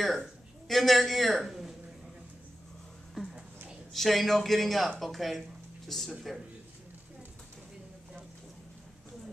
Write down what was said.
In their ear. Shay, no getting up, okay? Just sit there.